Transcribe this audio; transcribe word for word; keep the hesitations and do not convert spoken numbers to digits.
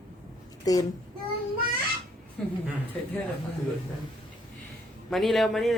ตื่น มานี่เร็วมานี่.